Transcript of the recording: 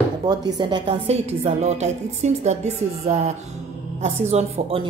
I bought this, and I can say it is a lot. It seems that this is a season for onion.